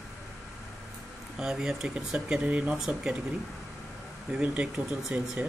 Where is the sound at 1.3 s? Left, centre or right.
Centre.